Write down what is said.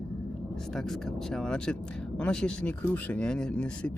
Jest tak skapciała. Znaczy, ona się jeszcze nie kruszy, nie? Nie sypie.